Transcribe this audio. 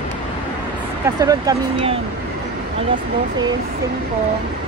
Kasunod kami niyan. Alas 12:05.